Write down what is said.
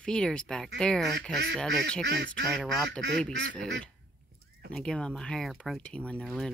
Feeders back there because the other chickens try to rob the baby's food. And I give them a higher protein when they're little.